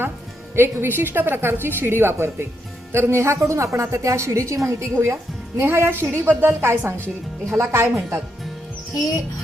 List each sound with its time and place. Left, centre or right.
0.5 s a woman's voice: right